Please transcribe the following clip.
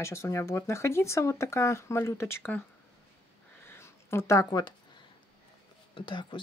Сейчас у меня будет находиться вот такая малюточка. Вот так вот. Вот так вот.